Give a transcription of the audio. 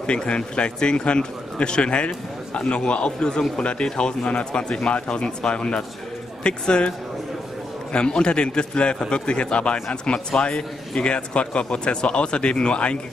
Winkeln vielleicht sehen könnt, ist schön hell, hat eine hohe Auflösung, Full HD 1920 x 1200 Pixel. Unter dem Display verbirgt sich jetzt aber ein 1,2 GHz Quad-Core-Prozessor, außerdem nur 1 GB.